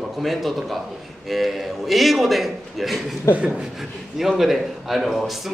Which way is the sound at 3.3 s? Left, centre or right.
Right.